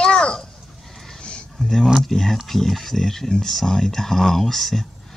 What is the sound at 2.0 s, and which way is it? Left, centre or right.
Speech, centre.